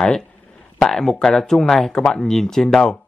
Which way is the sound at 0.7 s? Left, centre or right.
Centre.